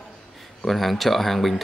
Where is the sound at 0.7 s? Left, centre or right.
Centre.